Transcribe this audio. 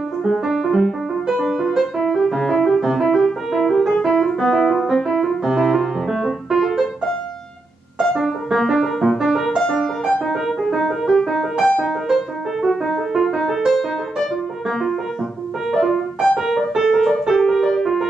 (no speech)